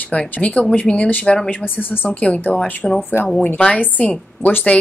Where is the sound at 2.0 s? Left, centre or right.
Left.